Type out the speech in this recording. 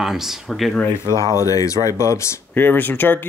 Times. We're getting ready for the holidays, right, Bubs? You ready for some turkey?